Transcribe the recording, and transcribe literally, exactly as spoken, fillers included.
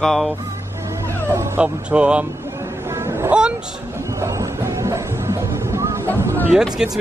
Drauf. Auf dem Turm. Und jetzt geht's wieder.